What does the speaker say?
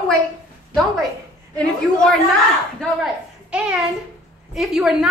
Wait, don't wait. And if you are not, all right. And if you are not.